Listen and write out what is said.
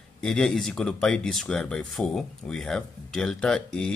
Area is equal to pi d square by 4. We have delta A